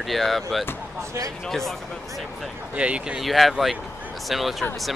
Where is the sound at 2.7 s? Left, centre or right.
Right.